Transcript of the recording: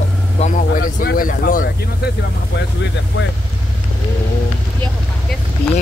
Vamos a ver si huele a lodo. Aquí no sé si vamos a poder subir después. Oh. Viejo, ¿para qué? Bien.